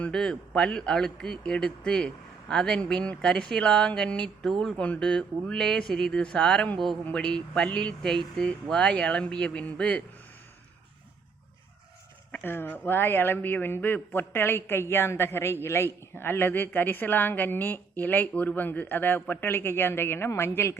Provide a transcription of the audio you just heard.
கொண்டு பல் அழுக்கு எடுத்து அதன்பின் கரிசலாங்கண்ணி தூள் கொண்டு உள்ளே சிறிது சாரம் போகும்படி பல்லில் தேய்த்து வாய் அலம்பிய பின்பு பொற்றலை கையாந்தகரை இலை அல்லது கரிசலாங்கண்ணி இலை ஒரு பங்கு, அதாவது பொற்றலை கையாந்தகரைன்னா மஞ்சள்.